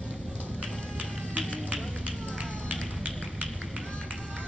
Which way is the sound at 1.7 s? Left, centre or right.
Right.